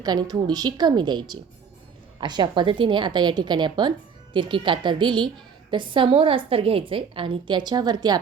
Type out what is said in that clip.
ठिकाणी थोडीशी कमी द्यायची. अशा पद्धतीने आता या ठिकाणी आपण तिरकी कातर दिली तर समोर अस्तर घ्यायचं आहे आणि त्याच्यावरती.